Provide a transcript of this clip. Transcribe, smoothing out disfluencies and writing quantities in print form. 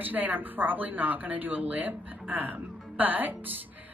Today, and I'm probably not gonna do a lip, but